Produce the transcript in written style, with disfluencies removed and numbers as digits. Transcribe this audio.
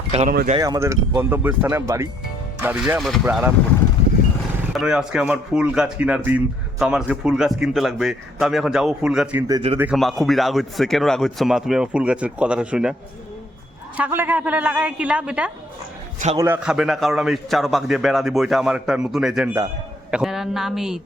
এখন আমরা যাই আমাদের গন্তব্যস্থানে, বাড়ি। বাড়ি যাই আমরা তারপরে আরাম করব। কারণ আজকে আমার ফুল গাছ কেনার দিন, তো আমার আজকে ফুল গাছ কিনতে লাগবে। তো আমি এখন যাবো ফুল গাছ কিনতে, যেটা দেখে মা খুবই রাগ হচ্ছে। কেন রাগ হচ্ছে মা, তুমি আমার ফুল গাছের কথাটা শুনি না? ছাগলে খায় ফেলে লাগায় কি লাভ এটা? ছাগলে খাবে না, কারণ আমি চারপাক দিয়ে বেড়া দিব, এটা আমার একটা নতুন এজেন্ডা। এখন বেড়ার নামেই।